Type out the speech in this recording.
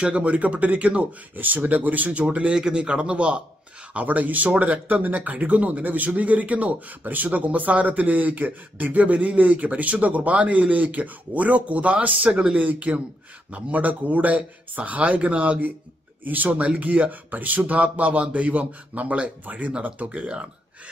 ഒരുക്കപ്പെട്ടിരിക്കുന്നു. യേശുവിന്റെ കുരിശിൻ ചുവട്ടിലേക്ക് നീ കടന്നു വാ. അവിടെ ഈശോയുടെ രക്തം നിന്നെ കഴുകുന്നു, നിന്നെ വിശുദ്ധീകരിക്കുന്നു. പരിശുദ്ധ കുമ്പസാരത്തിലേക്ക്, ദിവ്യബലിയിലേക്ക്, പരിശുദ്ധ കുർബാനയിലേക്ക്, ഓരോ കൂദാശകളിലേക്കും നമ്മുടെ കൂടെ സഹായകനാകി ഈശോ നൽകിയ പരിശുദ്ധാത്മാവാൻ ദൈവം നമ്മളെ വഴി നടത്തുകയാണ്.